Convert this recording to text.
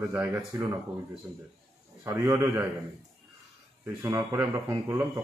জায়গা ছিল না কোভিড পেশেন্টের, সারি ওয়ার্ডেও জায়গা নেই। এই শোনার পরে আমরা ফোন করলাম।